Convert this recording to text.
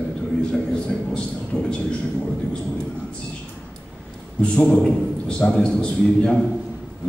Televizija Herceg Bosne. O tome će više govoriti gospodin Ancić. U subotu, 18. svibnja, u